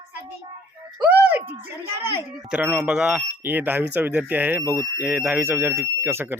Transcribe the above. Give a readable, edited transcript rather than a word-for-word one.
मित्रांनो, बघा, हे 10वीचा विद्यार्थी आहे. बघू, हे 10वीचा विद्यार्थी कसं करतो.